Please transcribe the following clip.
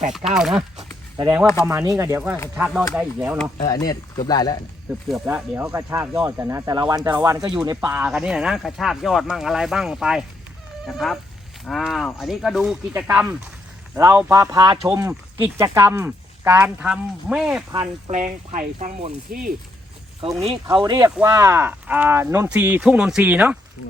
8 9นะแสดงว่าประมาณนี้ก็เดี๋ยวก็กระชากยอดได้อีกแล้วเนาะ เอออันนี้จบได้แล้ว เกือบๆแล้วเดี๋ยวก็กระชากยอดกันนะแต่ละวันแต่ละวันก็อยู่ในป่ากันเนี่ยนะกระชากยอดมั่งอะไรบ้างไปนะครับอ้าวอันนี้ก็ดูกิจกรรม เราพาชมกิจกรรม การทำแม่พันธุ์แปลงไผ่สังมนที่ ตรงนี้เขาเรียกว่านนทรีทุ่งนนทรีเนาะ